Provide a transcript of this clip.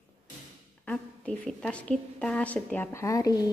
Aktivitas kita setiap hari.